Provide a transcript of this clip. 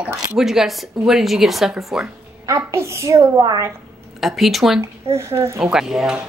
What did you get a sucker for? A peach one. A peach one? Mm-hmm. Okay. Yeah.